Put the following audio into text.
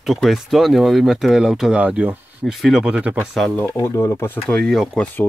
Tutto questo, andiamo a rimettere l'autoradio. Il filo potete passarlo o dove l'ho passato io o qua sotto.